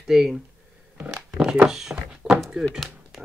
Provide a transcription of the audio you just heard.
Which is quite good.